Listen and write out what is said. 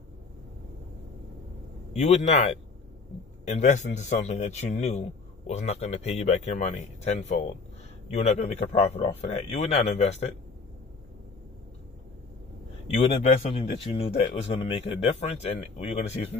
You would not invest into something that you knew was not going to pay you back your money tenfold. You were not going to make a profit off of that. You would not invest it. You would invest something that you knew that was going to make a difference and you're going to see some